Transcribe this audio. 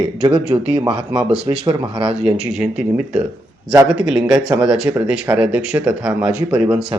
जगतज्योती महात्मा बसवेश्वर महाराज यांची जयंतीनिमित्त जागतिक लिंगायत समाजाचे प्रदेश कार्याध्यक्ष तथा माजी परिवहन.